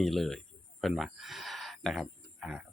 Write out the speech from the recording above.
เลยเพิ่นว่า นะครับ